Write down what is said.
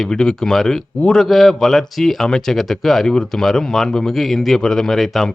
விடுவிக்குமாறு ஊரக வளர்ச்சி அமைச்சகத்துக்கு அறிவுறுத்துமாறும் மாண்புமிகு இந்திய பிரதமரை தாம்.